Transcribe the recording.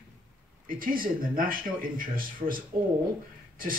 It is in the national interest for us all to